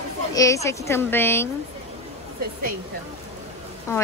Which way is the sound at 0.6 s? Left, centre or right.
Centre.